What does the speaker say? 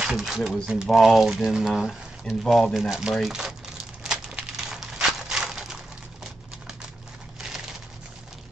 That was involved in that break.